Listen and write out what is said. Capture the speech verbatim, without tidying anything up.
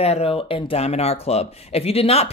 And Diamond Art Club. If you did not